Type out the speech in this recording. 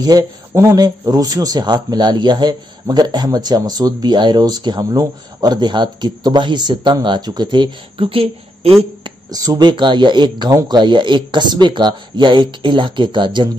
है। उन्होंने रूसियों से हाथ मिला लिया है, मगर अहमद शाह मसूद भी आए रोज़ के हमलों और देहात की तबाही से तंग आ चुके थे, क्योंकि एक सूबे का या एक गांव का या एक कस्बे का या एक इलाके का जंग।